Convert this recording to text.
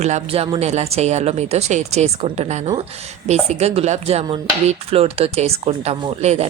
గులాబ్ జామున్ ఎలా చేయాలో మీతో షేర్ చేసుకుంటున్నాను. బేసిక్గా గులాబ్ జామున్ వీట్ ఫ్లోర్తో చేసుకుంటాము, లేదా.